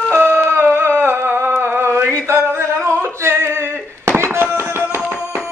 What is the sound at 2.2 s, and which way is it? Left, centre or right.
Singing, right.